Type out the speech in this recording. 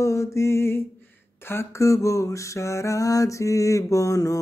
যদি থাকবো সারা জীবন।